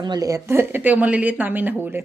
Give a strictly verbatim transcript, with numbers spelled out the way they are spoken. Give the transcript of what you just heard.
Maliit. Ito yung maliliit namin na huli.